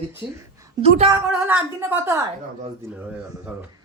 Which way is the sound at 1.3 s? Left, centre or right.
Centre.